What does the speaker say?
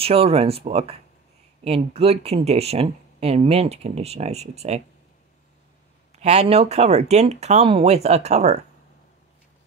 Children's book in good condition, in mint condition, I should say. Had no cover. Didn't come with a cover.